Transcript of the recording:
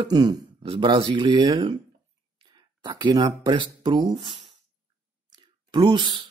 Z Brazílie, taky na pressed proof, plus.